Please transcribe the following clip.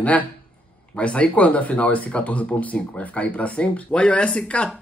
Né? Vai sair quando, afinal, esse 14.5? Vai ficar aí pra sempre? O iOS